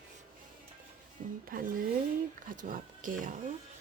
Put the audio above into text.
몸판을 가져와 볼게요.